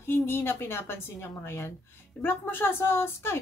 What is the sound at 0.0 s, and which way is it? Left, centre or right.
A woman's voice, left.